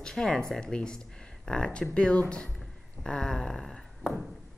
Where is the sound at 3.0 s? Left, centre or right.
Centre.